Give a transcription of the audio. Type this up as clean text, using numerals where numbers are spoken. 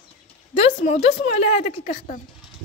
Doucement doucement على هذاك ال cartable.